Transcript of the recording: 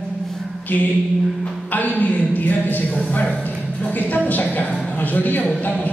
Que hay una identidad que se comparte. Los que estamos acá, la mayoría votamos.